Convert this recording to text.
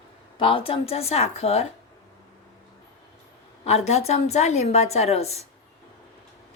पाव चमचा साखर, अर्धा चमचा लिंबाचा रस.